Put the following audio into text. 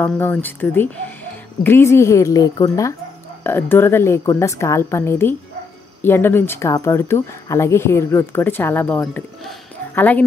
స్ట్రాంగ్గా ఉంచుతుంది. Greasy hair లేకుండా, దురద లేకుండా స్కాల్ప్ అనేది ఎండ నుంచి కాపాడుతూ అలాగే హెయిర్ గ్రోత్ కూడా చాలా బాగుంటుంది. అలాగే.